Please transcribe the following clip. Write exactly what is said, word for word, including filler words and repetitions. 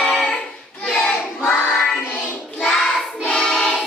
Good morning, classmates.